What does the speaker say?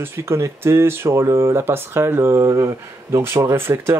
Je suis connecté sur la passerelle, donc sur le réflecteur.